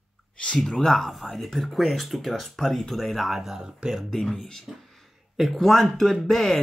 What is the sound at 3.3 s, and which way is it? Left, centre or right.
Speech, centre.